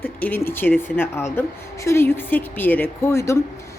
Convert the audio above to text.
Evin içerisine aldım. Şöyle yüksek bir yere koydum.